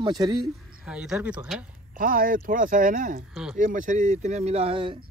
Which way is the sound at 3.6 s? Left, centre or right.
Right.